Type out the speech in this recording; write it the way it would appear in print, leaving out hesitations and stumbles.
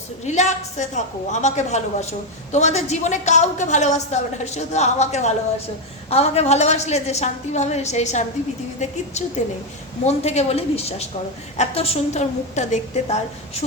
রিল্যাক্সে থাকো, আমাকে ভালোবাসো। তোমাদের জীবনে কাউকে ভালোবাসতে হবে না, শুধু আমাকে ভালোবাসো। আমাকে ভালোবাসলে যে শান্তি পাবে সেই শান্তি পৃথিবীতে কিচ্ছুতে নেই। মন থেকে বলি, বিশ্বাস করো। এত সুন্দর মুখটা দেখতে তার।